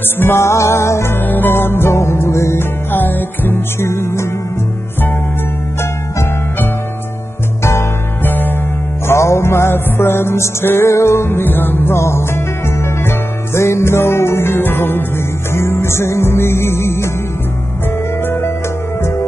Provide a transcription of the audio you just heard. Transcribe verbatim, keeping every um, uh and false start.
It's mine and only I can choose. All my friends tell me I'm wrong. They know you're only using me.